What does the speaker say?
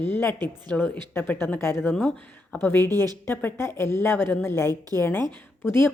എല്ലാ ടിപ്സുകളും ഇഷ്ടപ്പെട്ടെന്ന് കരുതുന്നു. അപ്പോൾ വീഡിയോ ഇഷ്ടപ്പെട്ട എല്ലാവരും ഒന്ന് ലൈക്ക് ചെയ്യണേ. പുതിയ